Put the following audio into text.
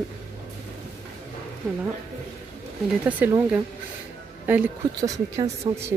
Voilà. Elle est assez longue, hein. Elle coûte 75 centimes.